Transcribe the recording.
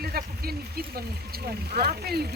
குட்டியே நிக்கிது பாருங்க, பிச்சு பாருங்க. ஆப்பிள்.